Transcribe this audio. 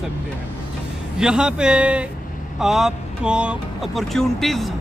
सकते हैं। यहाँ पे आपको अपॉर्चुनिटीज़।